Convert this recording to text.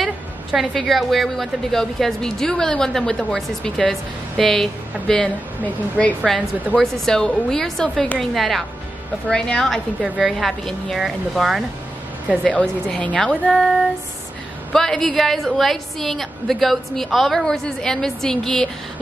Trying to figure out where we want them to go because we do really want them with the horses because they have been making great friends with the horses. So we are still figuring that out. But for right now, I think they're very happy in here in the barn because they always get to hang out with us. But if you guys like seeing the goats meet all of our horses and Miss Dinky,